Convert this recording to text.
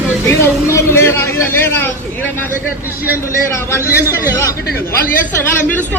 ఈడ ఉన్నోళ్ళు లేరా? ఈడ లేరా? ఈడ మా దగ్గర క్రిస్టియన్లు లేరా? వాళ్ళు చేస్తారు కదా, వాళ్ళు చేస్తారు, వాళ్ళని పిలుచుకో.